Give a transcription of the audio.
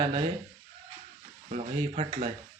आलंय, मग हे फाटलाय.